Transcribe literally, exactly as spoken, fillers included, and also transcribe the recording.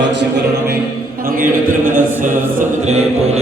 രാജ്യം വരണമേ. അങ്ങയുടെ തിരുമനസ് സ്വർഗ്ഗത്തിലെ പോലെ.